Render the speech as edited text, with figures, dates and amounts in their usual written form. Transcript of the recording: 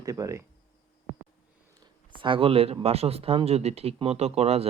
পারে। ছাগলের বাসস্থান যদি ঠিকমতো করা যায়।